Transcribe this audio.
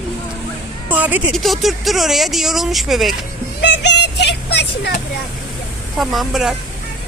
Muhabbet et. Git oturttur oraya, hadi yorulmuş bebek. Bebeği tek başına bırakacağım. Tamam bırak.